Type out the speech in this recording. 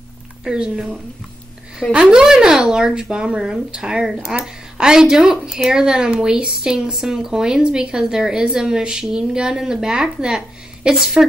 There's no one. I'm going to a large bomber. I'm tired. I don't care that I'm wasting some coins because there is a machine gun in the back that it's for.